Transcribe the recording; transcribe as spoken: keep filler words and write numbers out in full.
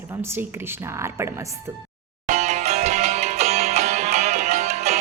Sarvam Srikrishna అర్పణమస్తు.